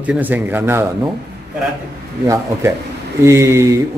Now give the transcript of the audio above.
Tienes en Granada, ¿no? Karate. Ya, ok. Y